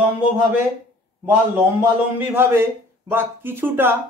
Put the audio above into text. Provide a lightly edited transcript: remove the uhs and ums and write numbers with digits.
লম্বভাবে বা লম্বালম্বিভাবে বা কিছুটা।